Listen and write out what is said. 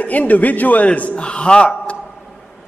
Individual's heart.